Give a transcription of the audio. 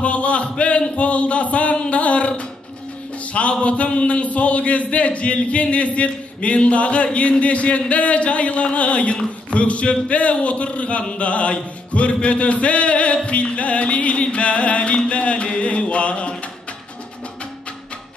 Шапалақпен қолдасаңдар, шабытымның сол кезде желкен еседі, мен дағы ендешенді жайланайын, көк шөпте отырғандай, көрпе төсеп, хилля ли ли ля ли ля ли уай.